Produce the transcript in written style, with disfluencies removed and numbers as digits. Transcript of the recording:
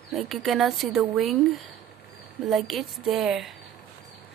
Like you cannot see the wing, but like it's there.